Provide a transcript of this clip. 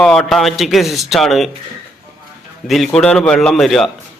Automatic സിസ്റ്റമാണ്. ഇതിൽ കൂടെയാണ് വെള്ളം വരിക.